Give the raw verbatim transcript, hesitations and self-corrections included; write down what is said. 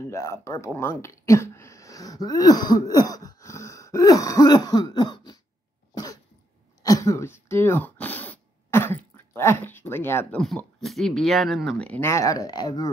And uh, Purple Monkey. Those two actually have the most C B N in them in out of every.